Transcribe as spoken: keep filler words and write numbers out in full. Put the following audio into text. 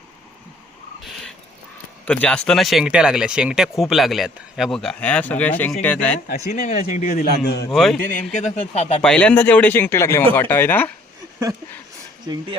तर जास्त ना शेंगट्या लागल्या, शेंगट्या खूप लागल्यात. ह्या बघा, ह्या सगळ्या शेंगट्याच आहेत. अशी नाही मला शेंगटी कधी लागत. होय? शेंगटी नेमकेच असतात सात आठ. पहिल्यांदाच एवढे शेंगटे लागले मग वाटतंय ना. शेंगटी.